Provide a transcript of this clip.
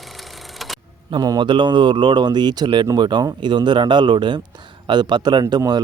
நம்ம முதல்ல வந்து ஒரு லோடை வந்து ஈச்சரில் எடுத்துன்னு போயிட்டோம். இது வந்து ரெண்டாவது லோடு. அது பத்தலைன்ட்டு முதல்ல.